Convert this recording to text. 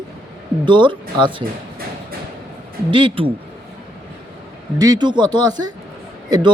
ডোর আছে। D2 কত আছে? এ।